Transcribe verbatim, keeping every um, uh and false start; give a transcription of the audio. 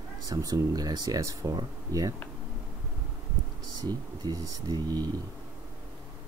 Samsung Galaxy S four yet. See, this is the.